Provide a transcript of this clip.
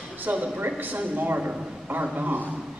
So the bricks and mortar are gone.